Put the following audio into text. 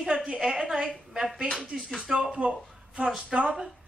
De aner ikke, hvad ben de skal stå på for at stoppe.